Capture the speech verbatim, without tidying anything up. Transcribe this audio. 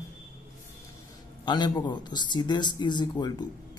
આને પકડો તો C dash is equal to.